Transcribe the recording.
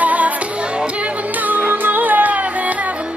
Never known the love and never.